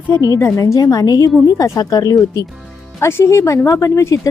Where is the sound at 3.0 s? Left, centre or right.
Left.